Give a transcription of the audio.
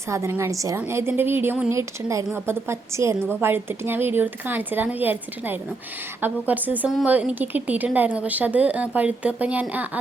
സാധനം കാണിച്ചു തരാം. ഞാൻ ഇതിന്റെ വീഡിയോ മുന്നേ ഇട്ടിട്ടുണ്ടായിരുന്നു. അപ്പോൾ അത് പച്ചയായിരുന്നു. അപ്പോൾ പഴുത്തിട്ട് ഞാൻ വീഡിയോ എടുത്ത് കാണിച്ചു തരാമെന്ന് വിചാരിച്ചിട്ടുണ്ടായിരുന്നു. അപ്പോൾ കുറച്ച് ദിവസം മുമ്പ് എനിക്ക് കിട്ടിയിട്ടുണ്ടായിരുന്നു. പക്ഷെ അത് പഴുത്തപ്പോൾ ഞാൻ